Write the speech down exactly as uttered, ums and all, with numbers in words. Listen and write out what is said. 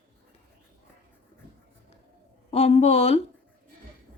অম্বল।